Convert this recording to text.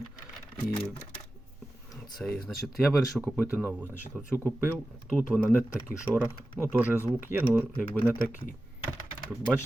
І це, значить, я вирішив купити нову. Значить, оцю купив. Тут вона не такий шорох. Ну, теж звук є, ну якби не такий. Тут, бачите,